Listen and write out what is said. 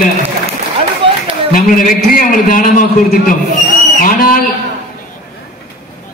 நம்மளோட வெற்றியை அவங்களுக்கு தானமா கொடுத்துட்டோம். ஆனால்.